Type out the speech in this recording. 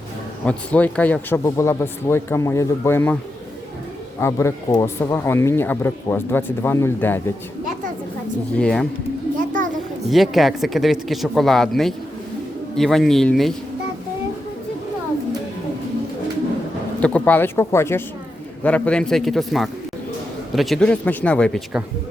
От слойка, якщо б була б слойка моя любима. Абрикосова. Он міні-абрикос 22,09. Я теж хочу. Є. Я теж хочу. Є кексики, дивись, такий шоколадний і ванільний. Тато, я хочу теж. Таку паличку хочеш? Зараз подивимося, який тут смак. До речі, дуже смачна випічка.